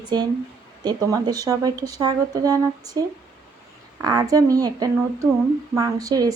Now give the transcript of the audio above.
Kitchen তে তোমাদের সবাইকে স্বাগত জানাচ্ছি। আজ আমি একটা নতুন মাংসের।